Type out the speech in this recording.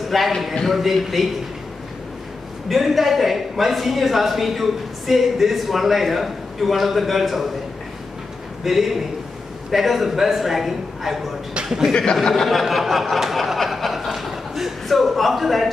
Ragging and not dating. During that time, my seniors asked me to say this one-liner to one of the girls over there. Believe me, that was the best ragging I got. So after that,